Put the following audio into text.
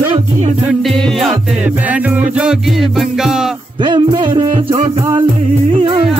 जोगी डंडियां ते मैनू जोगी बंगा। ते मेरे जोगा लेई आया।